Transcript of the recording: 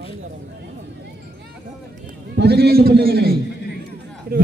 15 புள்ளிகளை.